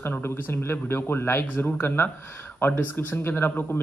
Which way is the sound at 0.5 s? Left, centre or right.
Left.